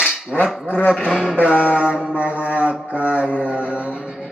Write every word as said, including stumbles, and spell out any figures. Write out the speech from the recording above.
Vakratunda ಮಹಾಕಾಯ.